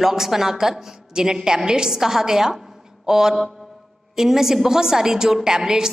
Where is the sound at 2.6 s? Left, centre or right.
Centre.